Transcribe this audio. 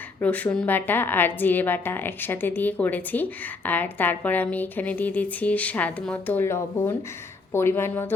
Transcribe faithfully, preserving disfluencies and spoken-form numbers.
রসুন বাটা আর জিরে বাটা একসাথে দিয়ে করেছি। আর তারপর আমি এখানে দিয়ে দিচ্ছি স্বাদ মতো লবণ, পরিমাণ মতো।